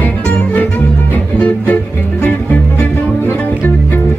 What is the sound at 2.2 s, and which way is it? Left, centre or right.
Music, centre.